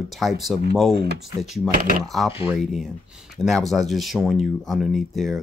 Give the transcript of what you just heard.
Types of modes that you might want to operate in. And that was I was just showing you underneath there.